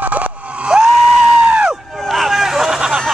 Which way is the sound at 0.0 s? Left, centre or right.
Right.